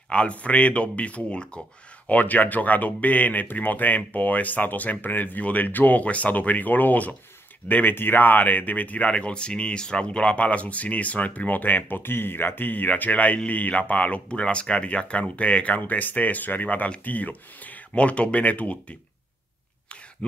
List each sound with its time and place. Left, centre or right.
0.1 s speech: left
2.0 s speech: left